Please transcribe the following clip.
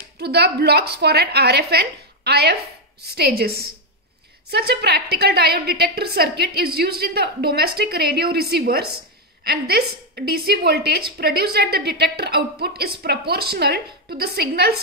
to the blocks for an RF and IF stages. Such a practical diode detector circuit is used in the domestic radio receivers, and this DC voltage produced at the detector output is proportional to the signal.